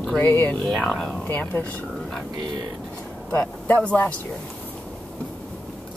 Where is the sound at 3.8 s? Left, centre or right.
Left.